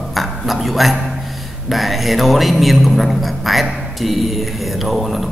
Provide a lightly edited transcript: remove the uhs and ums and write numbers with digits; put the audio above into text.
បៈ WS ដែល hero នេះមានកម្រិត level 8 ជា hero នៅ។